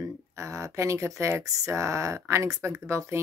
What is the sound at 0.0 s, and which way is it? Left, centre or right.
Speech, right.